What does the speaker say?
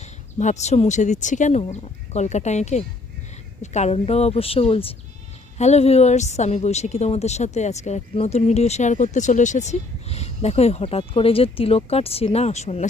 ভাবছো মুছে দিচ্ছি কেন কলকাটা এঁকে? এর কারণটাও অবশ্য বলছি। হ্যালো ভিউয়ার্স, আমি বৈশাখী তোমাদের সাথে আজকে একটা নতুন ভিডিও শেয়ার করতে চলে এসেছি। দেখো, এই হঠাৎ করে যে তিলক কাটছি না, সন্ন্যাসী।